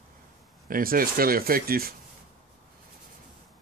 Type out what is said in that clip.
And you can see it's fairly effective.